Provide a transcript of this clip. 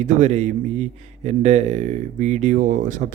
ഇതുവരെയും ഈ എന്റെ വീഡിയോ.